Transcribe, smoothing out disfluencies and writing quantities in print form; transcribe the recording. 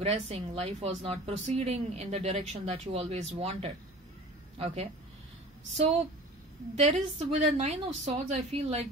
Progressing, life was not proceeding in the direction that you always wanted. Okay, so there is, with the Nine of Swords, I feel like